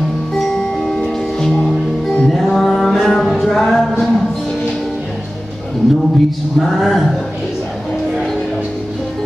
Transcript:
Now I'm out driving with no peace of mind.